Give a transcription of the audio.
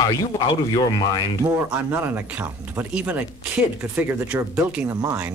Are you out of your mind? Moore, I'm not an accountant, but even a kid could figure that you're bilking the mine.